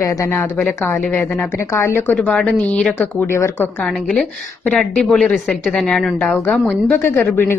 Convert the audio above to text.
വേദന, അതുപോലെ കാലുവേദന, പിന്നെ കാലിലൊക്കെ ഒരുപാട് നീരൊക്കെ കൂടിയവർക്കൊക്കെ ആണെങ്കിൽ ഒരു അടിപൊളി റിസൾട്ട് തന്നെയാണ് ഉണ്ടാവുക. മുൻപൊക്കെ ഗർഭിണികൾ